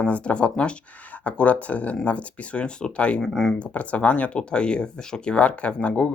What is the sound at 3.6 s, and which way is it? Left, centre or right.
Speech, left.